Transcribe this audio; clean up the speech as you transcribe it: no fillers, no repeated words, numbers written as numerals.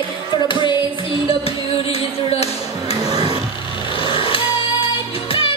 For the brain, see the beauty through the.